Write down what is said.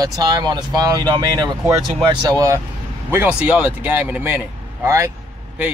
Time on his phone, you know what I mean, and record too much. So we're gonna see y'all at the game in a minute. All right?